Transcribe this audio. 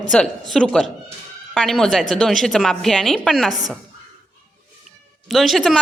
चल, सुरू कर. पाणी मोजायचं. 200चं माप घे आणि 50चं, 200चं माप.